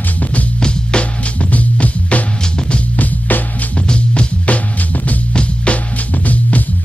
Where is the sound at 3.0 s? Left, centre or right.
Left.